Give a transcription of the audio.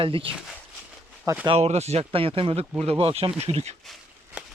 Geldik. Hatta orada sıcaktan yatamıyorduk. Burada bu akşam üşüdük.